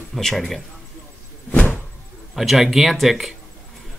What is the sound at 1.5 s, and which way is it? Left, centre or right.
Vehicle, left.